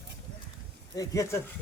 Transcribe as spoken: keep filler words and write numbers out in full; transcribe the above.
ए, घे चल.